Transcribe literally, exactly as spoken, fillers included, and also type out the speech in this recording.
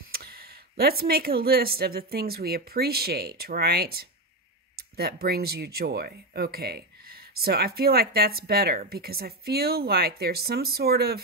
Let's make a list of the things we appreciate, right? That brings you joy. Okay. So I feel like that's better because I feel like there's some sort of